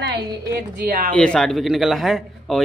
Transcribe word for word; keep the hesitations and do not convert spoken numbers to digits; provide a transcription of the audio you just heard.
एक जी ये साइड भी निकला है और।